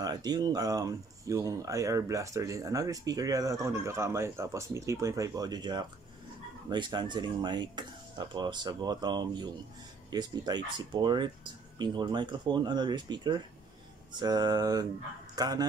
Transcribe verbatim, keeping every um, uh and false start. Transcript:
Uh, ito yung, um, yung I R blaster din. Another speaker yata ito kung nagkakamali. Tapos may three point five audio jack, noise cancelling mic. Tapos sa bottom yung U S B Type C port, pinhole microphone, another speaker. Sa kanan,